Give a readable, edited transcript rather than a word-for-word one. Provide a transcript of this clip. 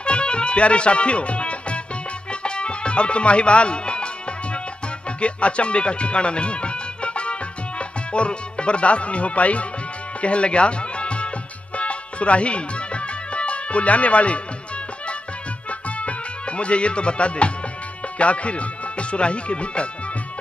प्यारे साथियों, अब तो माहीवाल के अचंभे का ठिकाना नहीं और बर्दाश्त नहीं हो पाई। कहने लगा, सुराही को लाने वाले मुझे ये तो बता दे कि आखिर इस सुराही के भीतर।